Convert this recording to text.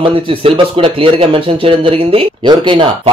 సంబంధించి సిలబస్ కూడా క్లియర్ గా మెన్షన్ చేయడం జరిగింది. ఎవరికైనా.